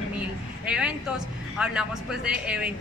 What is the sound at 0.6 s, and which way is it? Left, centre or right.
Speech, centre.